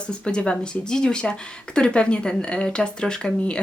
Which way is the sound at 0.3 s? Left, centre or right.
Centre.